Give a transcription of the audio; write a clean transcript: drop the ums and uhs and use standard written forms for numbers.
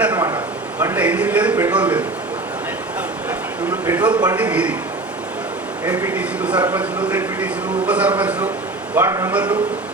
అనమాట. బండి ఇంజిన్ లేదు, పెట్రోల్ లేదు. ఇప్పుడు పెట్రోల్ బండి మీది. ఎంపీటీసీలు, సర్పంచ్లు, జెడ్పీటీసీలు, ఉప సర్పంచ్లు, వార్డు మెంబర్లు.